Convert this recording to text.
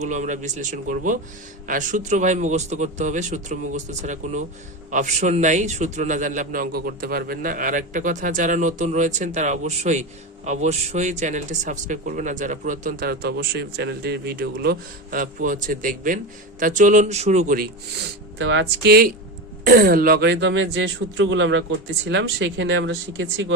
আমরা বিশ্লেষণ করব। আর সূত্র ভাই মুখস্থ করতে হবে, সূত্র মুখস্থ ছাড়া কোনো অপশন নাই। সূত্র না জানলে আপনি অঙ্ক করতে পারবেন না। আর একটা কথা, যারা নতুন রয়েছেন তারা অবশ্যই অবশ্যই চ্যানেলটি সাবস্ক্রাইব করবেন, আর যারা পুরাতন তারা তো অবশ্যই চ্যানেলটির ভিডিওগুলো হচ্ছে দেখবেন। তা চলুন শুরু করি। তো আজকে লগারিদমের যে সূত্রগুলো আমরা করতেছিলাম সেখানে আমরা শিখেছি।